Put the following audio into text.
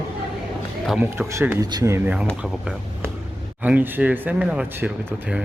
다목적실 2층에 있네요. 한번 가볼까요? 강의실 세미나 같이 이렇게 또 되어.